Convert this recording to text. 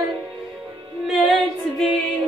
Meant to be.